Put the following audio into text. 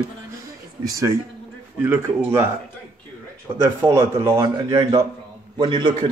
You see, you look at all that, but they've followed the line, and you end up, when you look at